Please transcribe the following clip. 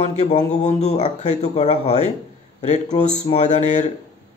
রহমানকে বঙ্গবন্ধু আখ্যায়িত করা হয় রেডক্রস ময়দানের।